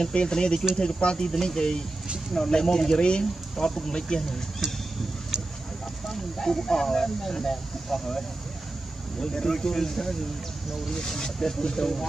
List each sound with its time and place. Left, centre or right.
0.1 s speech: left
1.2 s speech: centre
5.3 s a sound: centre
6.3 s speech: centre
9.2 s speech: centre